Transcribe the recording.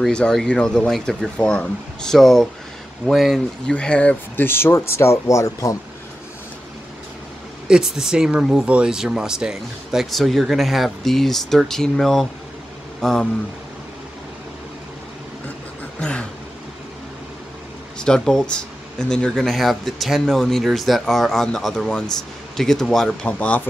Are, you know, the length of your forearm. So when you have this short stout water pump, it's the same removal as your Mustang. Like, so you're gonna have these 13 mil stud bolts, and then you're gonna have the 10 millimeters that are on the other ones to get the water pump off.